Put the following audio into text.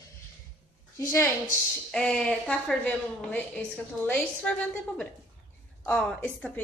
Gente, tá fervendo, esquentando leite, fervendo tem problema. Ó, esse tapete.